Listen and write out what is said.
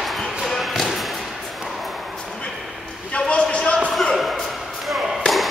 Vi kan bara ska köra full.